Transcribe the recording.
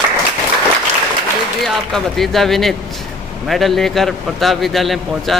जी, आपका भतीजा विनीत मेडल लेकर प्रताप विद्यालय में पहुंचा।